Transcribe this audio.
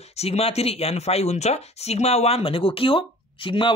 Sigma 3 N phi हुन्छ। Sigma 1 भनेको के हो? सिग्मा।